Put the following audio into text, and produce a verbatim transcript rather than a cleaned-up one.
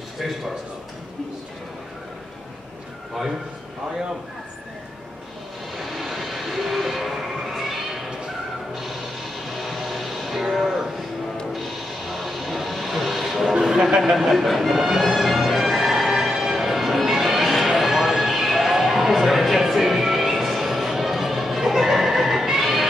Space bar stop. Volume? Volume. Here. I was like, I can't see.